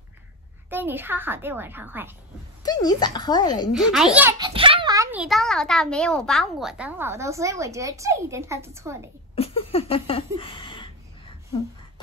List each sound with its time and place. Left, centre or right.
0.7 s a child's voice: centre
2.6 s speech: centre
3.7 s a child's voice: centre
9.3 s a sound: left